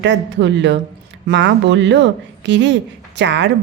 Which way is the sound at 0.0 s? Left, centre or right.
Right.